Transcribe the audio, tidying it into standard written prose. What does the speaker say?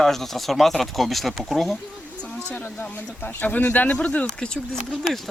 Аж до трансформатора, тако обійшли по кругу. Це ми вчора, да, ми до першого. А ви ніде не бродили? Ткачук десь бродив.